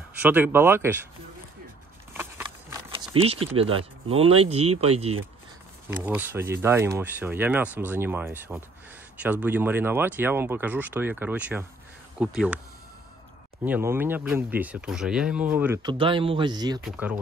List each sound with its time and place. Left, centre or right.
0.2 s speech: centre
2.1 s a sound: centre
3.5 s speech: centre
5.9 s speech: centre
13.7 s speech: centre
16.8 s speech: centre